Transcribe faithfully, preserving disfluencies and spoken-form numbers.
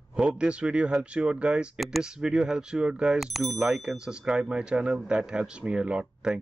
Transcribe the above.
Hope this video helps you out guys. If this video helps you out guys, do like and subscribe my channel. That helps me a lot. Thank you.